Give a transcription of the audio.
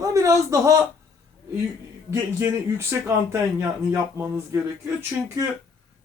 Biraz daha yüksek anten yani yapmanız gerekiyor. Çünkü